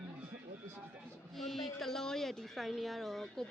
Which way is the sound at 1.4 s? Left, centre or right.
Centre.